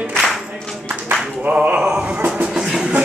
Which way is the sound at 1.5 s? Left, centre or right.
Right.